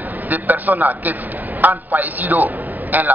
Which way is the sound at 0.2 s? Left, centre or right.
Right.